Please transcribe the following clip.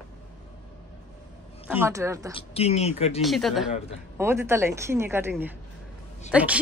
ད་ང་འགྲོ་ཡར་ད། ཁྱི་གཉིས་བཀའ་དྲིན། ཁྱི་ད་ད། འོ་དེ་ད་ལས་ཁྱི་གཉིས་བཀའ་དྲིན་གྱི། ད་ཁྱི།